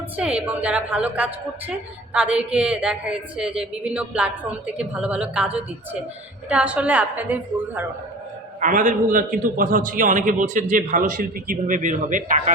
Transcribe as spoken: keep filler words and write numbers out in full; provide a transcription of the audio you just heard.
হচ্ছে এবং যারা ভালো কাজ করছে তাদেরকে দেখা গেছে যে বিভিন্ন প্ল্যাটফর্ম থেকে ভালো ভালো কাজও দিচ্ছে। এটা আসলে আপনাদের ভুল ধারণা। আমাদের ভুল না, কিন্তু কথা হচ্ছে কি, অনেকে বলছেন যে ভালো শিল্পী কিভাবে বের হবে, টাকা।